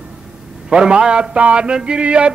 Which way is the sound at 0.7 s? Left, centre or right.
Right.